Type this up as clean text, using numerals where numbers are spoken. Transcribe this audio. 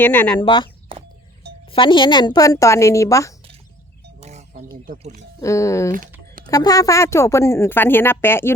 เห็นอันนั้นบ่ ฝันเห็นอันเพิ่นตอนนี้บ่ บ่ ฝันเห็นแต่พุ่นล่ะ เออ คำพาฟ้าโชคเพิ่นฝันเห็นอาแปะอยู่